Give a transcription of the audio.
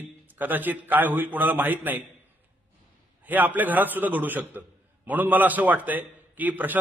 कदाचित काय होईल कोणाला माहीत नाही. हे आपल्या घरात सुद्धा घडू शकतं. म्हणून मला असं वाटतंय की प्रशासन.